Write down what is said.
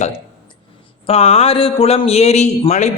இப்போ ஆறு, குளம், ஏரி, மலை.